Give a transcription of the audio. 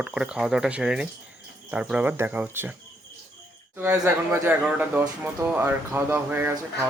করে খাওয়া দাওয়াটা সেরে নিই, তারপর আবার দেখা হচ্ছে। তো গাইজ, এখন বাজে 11টা 10 মতো, আর খাওয়া দাওয়া হয়ে গেছে। খাওয়া